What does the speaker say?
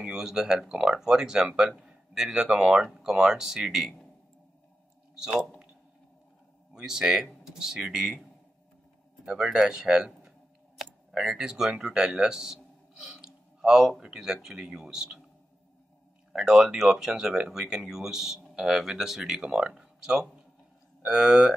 Use the help command. For example, there is a command cd. So we say cd double dash help, and it is going to tell us how it is actually used and all the options we can use with the cd command. So